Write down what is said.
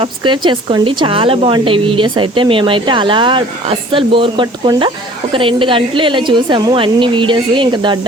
Subscribe చేసుకోండి, చాలా బాగుంటాయి వీడియోస్ అయితే. మేమైతే అలా అస్సలు బోర్ కొట్టకుండా ఒక 2 గంటలు ఇలా చూసాము అన్ని వీడియోస్. ఇంకా దొడ్డ.